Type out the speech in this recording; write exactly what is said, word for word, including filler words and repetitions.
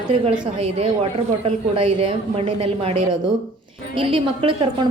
ಪಾತ್ರೆಗಳು ಸಹ ಇದೆ, ವಾಟರ್ ಬಾಟಲ್ ಕೂಡ ಇದೆ ಮಣ್ಣಿನಲ್ಲಿ ಮಾಡಿರೋದು. ಇಲ್ಲಿ ಮಕ್ಕಳು ಕರ್ಕೊಂಡು.